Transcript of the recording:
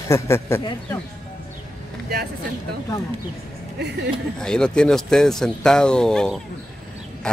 ¿Cierto? Ya se sentó. Ahí lo tiene usted sentado.